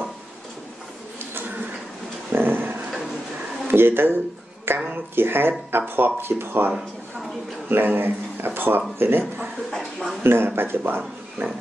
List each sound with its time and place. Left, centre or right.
2.3 s a sound: right
3.6 s speech: right
7.7 s speech: right
10.2 s speech: right